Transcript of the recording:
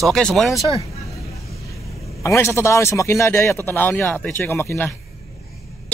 So okay, so mo na, sir. Ang next ato tanawon sa makina di ay ato tanawon niya, ato i-check ang makina.